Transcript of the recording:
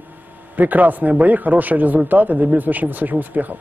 Прекрасные бои, хорошие результаты, добились очень высоких успехов.